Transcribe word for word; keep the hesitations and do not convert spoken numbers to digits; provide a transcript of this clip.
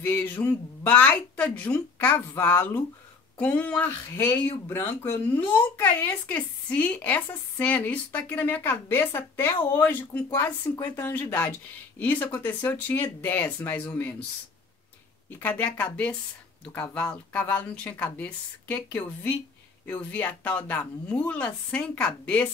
Vejo um baita de um cavalo com um arreio branco. Eu nunca esqueci essa cena. Isso tá aqui na minha cabeça até hoje, com quase cinquenta anos de idade. Isso aconteceu, eu tinha dez, mais ou menos. E cadê a cabeça do cavalo? O cavalo não tinha cabeça. O que que eu vi? Eu vi a tal da mula sem cabeça.